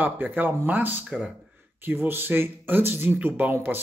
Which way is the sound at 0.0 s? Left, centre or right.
Right.